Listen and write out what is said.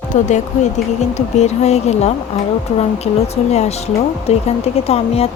তো দেখো এদিকে কিন্তু বের হয়ে গেলাম, আর অটোর আঙ্কেলও চলে আসলো। তো এখান থেকে তো আমি আর